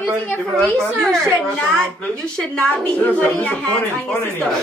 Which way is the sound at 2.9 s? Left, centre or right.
Left.